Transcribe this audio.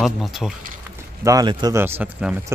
Мотор 10 литр дар 100 километр.